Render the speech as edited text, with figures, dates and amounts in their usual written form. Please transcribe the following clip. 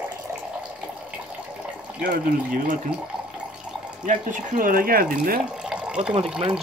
Gördüğünüz gibi bakın. Yaklaşık şuralara geldiğinde otomatikman.